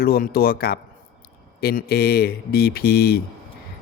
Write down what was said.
รวมตัวกับ NADP.